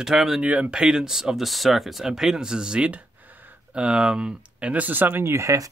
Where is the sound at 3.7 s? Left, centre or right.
Centre; by 5.3 s right.